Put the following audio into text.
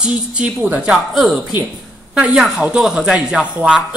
基部的叫萼片。那一样好多个合在一起叫花。